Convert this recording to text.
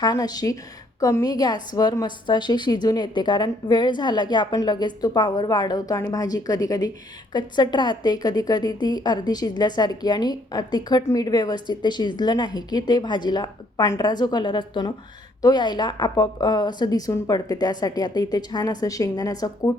छान अशी कमी गॅसवर मस्त अशी शिजून येते, कारण वेळ झाला की आपण लगेच तो पावर वाढवतो आणि भाजी कधी कधी कच्चट राहते, कधी कधी ती अर्धी शिजल्यासारखी आणि तिखट मीठ व्यवस्थित ते शिजलं नाही की ते भाजीला पांढरा जो कलर असतो ना तो यायला आपोआप असं दिसून पडते. त्यासाठी आता इथे छान असं शेंगदाण्याचा कूट.